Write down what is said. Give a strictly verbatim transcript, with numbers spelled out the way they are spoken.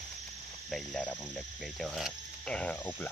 Đây là động lực để cho Út Lộc.